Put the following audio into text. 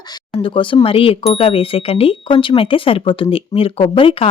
అందుకోసం మరీ ఎక్కువగా వేసేకండి, కొంచెం అయితే సరిపోతుంది. మీరు కొబ్బరి.